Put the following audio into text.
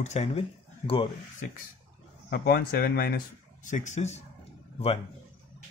Sign will go away. 6 upon 7 minus 6 is 1.